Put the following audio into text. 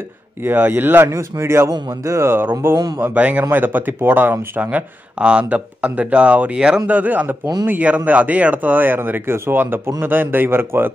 எல்லா நியூஸ் மீடியாவும் வந்து ரொம்பவும் பயங்கரமாக இதை பற்றி போட ஆரம்பிச்சிட்டாங்க. அந்த அந்த அவர் இறந்தது அந்த பொண்ணு இறந்த அதே இடத்துல தான் இறந்துருக்கு. ஸோ அந்த பொண்ணு தான் இந்த இவரை.